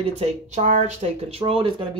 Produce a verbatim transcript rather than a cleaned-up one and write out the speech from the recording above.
To take charge, take control. There's gonna be